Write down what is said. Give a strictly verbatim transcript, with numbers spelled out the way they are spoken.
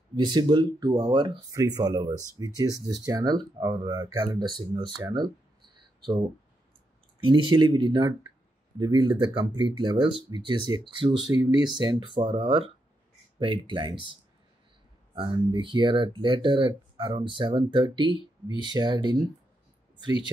visible to our free followers, which is this channel, our uh, Calendar Signals channel. So initially we did not reveal the complete levels, which is exclusively sent for our paid clients. And here at later at around seven thirty we shared in free channel.